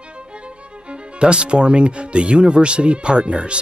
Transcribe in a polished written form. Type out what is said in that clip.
thus forming the University Partners.